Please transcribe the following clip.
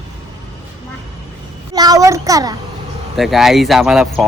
Flower करा. तर काहीच आम्हाला.